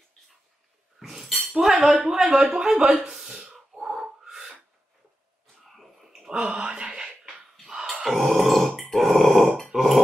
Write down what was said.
Puhány vagy, puhány vagy, puhány vagy! Oh, gyerekek.